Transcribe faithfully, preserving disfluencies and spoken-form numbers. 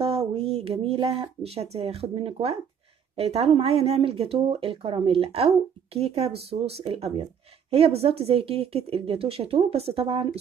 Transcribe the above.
وجميلة، مش هتاخد منك وقت. تعالوا معايا نعمل جاتو الكراميل أو كيكة بالصوص الأبيض. هي بالظبط زي كيكة الجاتو شاتو، بس طبعا.